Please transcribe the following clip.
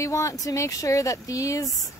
We want to make sure that these